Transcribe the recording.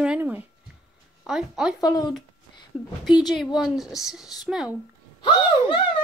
Anyway, I followed PJ1's smell. Oh, no.